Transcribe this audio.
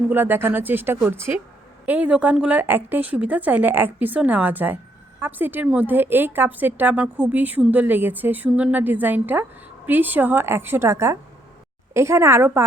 গুলো দেখানোর চেষ্টা করছি। এই দোকানগুলোর একটাই সুবিধা, চাইলে এক পিসও নেওয়া যায়। কাপ সেটের মধ্যে এই কাপ সেটটা আমার খুবই সুন্দর লেগেছে, সুন্দর না ডিজাইনটা? পিস সহ 100 টাকা। এখানে আরও।